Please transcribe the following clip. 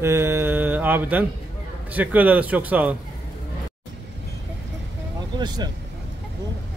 Abiden. Teşekkür ederiz. Çok sağ olun. Arkadaşlar bu